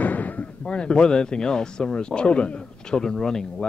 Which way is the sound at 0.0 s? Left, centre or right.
Left.